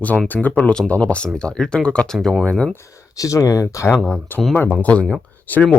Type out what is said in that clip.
우선 등급별로 좀 나눠봤습니다. 1등급 같은 경우에는 시중에 다양한 정말 많거든요. 실모.